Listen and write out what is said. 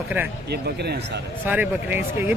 बकरा है? ये बकरे हैं सारे। सारे बकरे हैं इसके। ये।